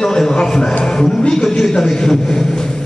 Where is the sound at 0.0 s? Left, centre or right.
Centre.